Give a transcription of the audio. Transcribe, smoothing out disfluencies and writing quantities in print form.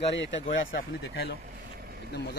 গাড়ী এতিয়া গৈ আছে, আপুনি দেখাই লওক। একদম মজা।